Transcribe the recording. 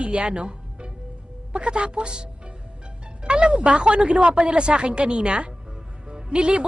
No? Pagkatapos, alam mo ba kung ano ginawa pa nila sa akin kanina? Nilibot.